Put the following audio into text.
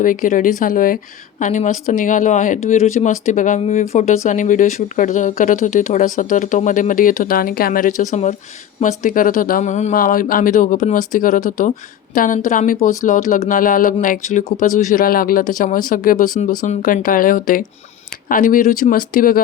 पैकी रेडी झालो आहे आणि मस्त निघालो आहेत. वीरूची मस्ती बघा. मी फोटोज आणि व्हिडिओ शूट करत होते थोडासा, तर तो मध्ये मध्ये येत होता आणि कॅमेऱ्याच्या समोर मस्ती करत होता, म्हणून मग आम्ही दोघं पण मस्ती करत होतो. त्यानंतर आम्ही पोचलो आहोत लग्नाला. लग्न ॲक्च्युली खूपच उशिरा लागलं, त्याच्यामुळे सगळे बसून बसून कंटाळले होते. आणि वीरूची मस्ती बघा.